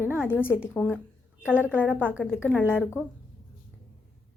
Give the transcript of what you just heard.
அப்படின்னா அதையும் சேர்த்திக்கோங்க. கலர் கலராக பார்க்குறதுக்கு நல்லாயிருக்கும்.